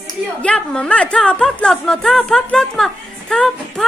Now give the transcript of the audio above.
Yapma Mert, Taha patlatma, Taha patlatma. Taha.